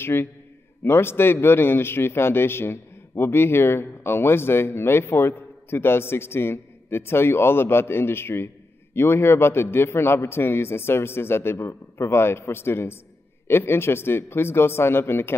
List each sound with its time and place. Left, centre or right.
0.0 s a man's voice: left